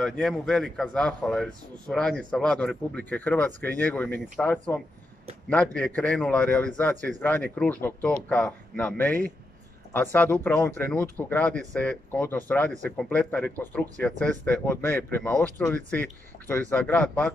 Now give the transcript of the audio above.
Njemu velika zahvala jer su u suradnji sa Vladom Republike Hrvatske i njegovim ministarstvom najprije krenula realizacija izgradnje kružnog toka na Meji, a sad upravo u ovom trenutku gradi se, odnosno radi se kompletna rekonstrukcija ceste od Meje prema Oštrovici, što je za grad